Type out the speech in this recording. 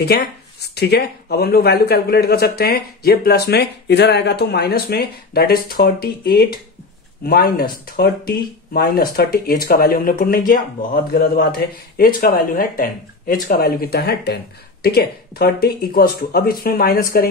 ठीक है, ठीक है। अब हम लोग वैल्यू कैलकुलेट कर सकते हैं, ये प्लस में इधर आएगा तो माइनस में, that is 38 minus 30 minus 30। H का वैल्यू हमने पुट नहीं किया, बहुत गलत बात है। एच का वैल्यू है 10, एच का वैल्यू कितना है 10, ठीक है। 30 इक्वल्स टू, अब इसमें माइनस करेंगे।